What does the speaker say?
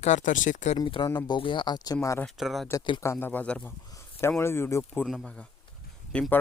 नमस्कार तर शेतकरी मित्रांनो, बघूया आजचे महाराष्ट्र राज्यातील कांदा बाजारभाव. त्यामुळे व्हिडिओ पूर्ण बघा. पिंपळ.